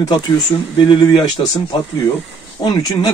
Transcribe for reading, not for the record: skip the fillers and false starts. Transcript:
Atıyorsun, belirli bir yaştasın, patlıyor. Onun için ne